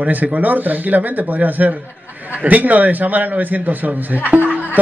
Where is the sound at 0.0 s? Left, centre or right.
Right.